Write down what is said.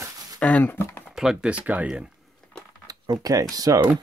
And plug this guy in. Okay, so